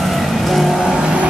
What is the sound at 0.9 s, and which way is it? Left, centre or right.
Vehicle, right.